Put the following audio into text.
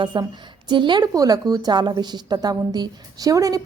జిల్లేడు పూలకు చాలా విశిష్టత ఉంది. శివుడిని.